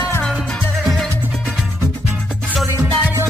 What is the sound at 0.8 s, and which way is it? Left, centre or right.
Music, centre.